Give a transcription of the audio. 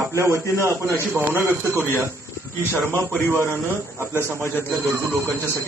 आपल्या वतीनं आपण अशी भावना व्यक्त करूया की शर्मा परिवारानं आपल्या समाजातल्या गरजू लोकांच्यासाठी.